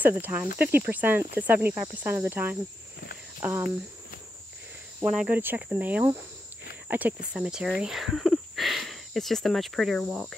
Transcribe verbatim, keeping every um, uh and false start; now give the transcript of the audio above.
Of the time, fifty percent to seventy-five percent of the time, um, when I go to check the mail, I take the cemetery. It's just a much prettier walk.